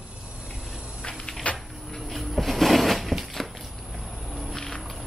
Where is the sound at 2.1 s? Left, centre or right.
Centre.